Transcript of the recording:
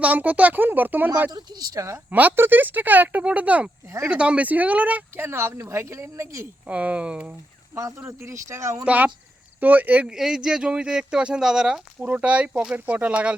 দাম কত এখন বর্তমান? মাত্র 30 টাকা। মাত্র 30 টাকা একটা পরোটার দাম? হ্যাঁ। একটু দাম বেশি হয়ে গেল না? কেন, আপনি ভয় গেলেন নাকি? ও। মাত্র 30 টাকা। তো এই যে জমিতে দেখতে পাচ্ছেন দাদারা, পুরোটাই পকেট পরোটা লাগাল।